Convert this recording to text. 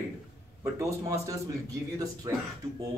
But Toastmasters will give you the strength to